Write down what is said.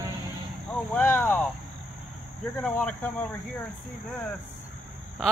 Oh wow! You're gonna want to come over here and see this.